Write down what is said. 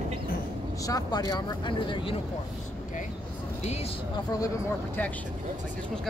Soft body armor under their uniforms, okay? These offer a little bit more protection. Like this one's got